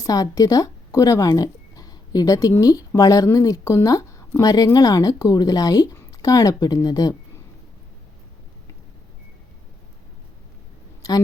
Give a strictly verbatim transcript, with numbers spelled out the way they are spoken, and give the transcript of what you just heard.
സാധ്യത കുറവാണ്. ഇടതിങ്ങി വളർന്നു നിൽക്കുന്ന മരങ്ങളാണ് കൂടുതലായി കാണപ്പെടുന്നത്.